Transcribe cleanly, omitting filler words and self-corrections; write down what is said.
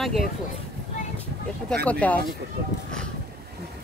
I get foot. Your foot a cut off.